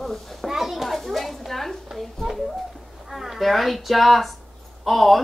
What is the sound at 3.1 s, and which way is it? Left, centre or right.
Speech, centre.